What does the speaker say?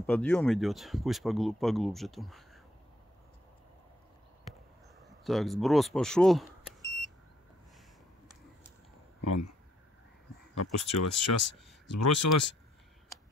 Подъем идет, пусть поглубже там. Так, сброс пошел. Вон, опустилась сейчас, сбросилась.